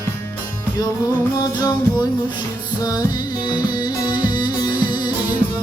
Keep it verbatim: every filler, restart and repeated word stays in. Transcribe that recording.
Yoluna can koymuş insan.